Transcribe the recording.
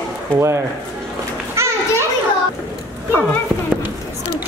Where? There we go. Oh.